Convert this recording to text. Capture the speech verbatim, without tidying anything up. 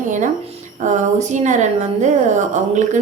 ஏன்னா உசீனரன் வந்து அவங்களுக்குன்னு.